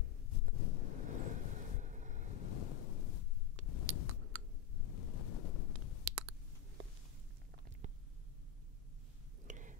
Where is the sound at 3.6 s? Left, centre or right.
Left.